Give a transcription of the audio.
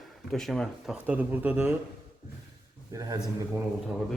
Döşəmə taxtadır burada da. Belə həcmli qonaq otağıdır.